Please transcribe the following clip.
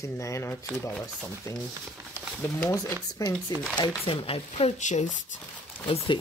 Or $2 something. The most expensive item I purchased was the